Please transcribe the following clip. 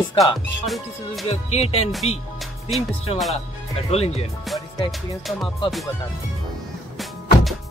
इसका Maruti Suzuki K10B 3 piston वाला petrol engine, और इसका एक्सपीरियंस तो हम आपको अभी बताते हैं।